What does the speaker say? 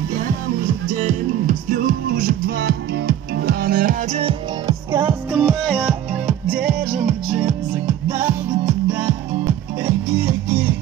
Я уже день, сплю уже два. Номер один, сказка моя, где же мой джин, загадал бы тебя. Реки, реки.